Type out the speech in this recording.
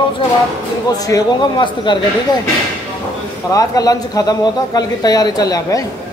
उसके बाद इनको सेकूंगा मस्त करके, ठीक है। और आज का लंच ख़त्म होता, कल की तैयारी चल यहाँ पे।